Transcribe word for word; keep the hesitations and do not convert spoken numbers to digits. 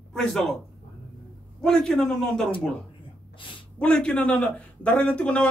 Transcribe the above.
Praise the Lord. Boleh kina no non darumbula. Boleh kina na darena tiko na.